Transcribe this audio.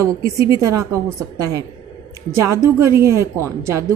वो किसी भी तरह का हो सकता है। जादूगर यह है कौन?